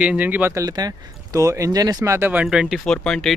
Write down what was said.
Engine की बात कर लेते हैं तो इंजन इसमें आता है 124.8।